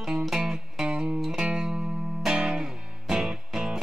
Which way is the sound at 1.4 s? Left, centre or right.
Right.